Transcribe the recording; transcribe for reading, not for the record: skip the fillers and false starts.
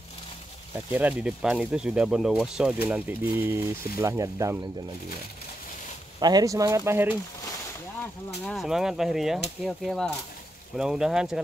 Saya kira di depan itu sudah Bondowoso itu nanti di sebelahnya dam nantinya. Pak Heri semangat Pak Heri. Ya, semangat. Semangat Pak Heri ya. Oke, Pak. Mudah-mudahan sekali.